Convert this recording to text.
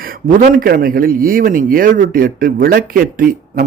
புதன்கிழமைகளில் evening 7 to 8 விளக்கேற்றி.